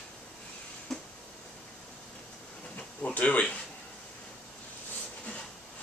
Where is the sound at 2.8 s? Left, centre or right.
Left.